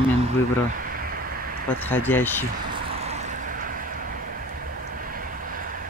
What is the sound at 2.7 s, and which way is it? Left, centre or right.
Vehicle, right.